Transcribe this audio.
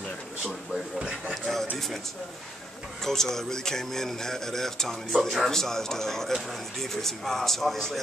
Defense. Coach really came in and at halftime and he really emphasized our effort on the defensive end. So.